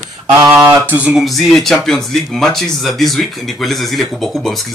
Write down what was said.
Tuzungumzie Champions League matches za this week, nikueleze zile kubwa kubwa, msikilizaji.